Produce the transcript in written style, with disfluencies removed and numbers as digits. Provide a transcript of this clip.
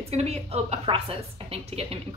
It's gonna be a process, I think, to get him